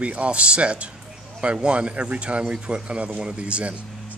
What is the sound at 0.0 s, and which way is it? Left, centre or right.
Speech, right.